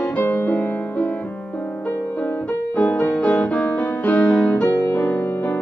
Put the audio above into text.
(no speech)